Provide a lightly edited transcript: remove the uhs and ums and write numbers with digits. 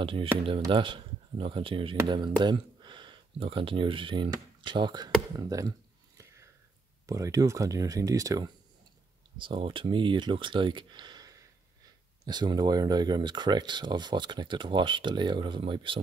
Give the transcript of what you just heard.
Continuity in them and that, no continuity in them and them, no continuity between clock and them. But I do have continuity in these two. So to me it looks like, assuming the wiring diagram is correct of what's connected to what, the layout of it might be